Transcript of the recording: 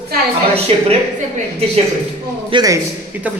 आम्हाला separate. Separate. ते separate. हो. ते काय इथं.